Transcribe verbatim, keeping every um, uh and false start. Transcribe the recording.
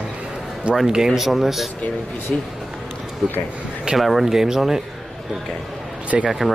Run games on this? Best gaming P C. Okay. Can I run games on it? Okay. You think I can run?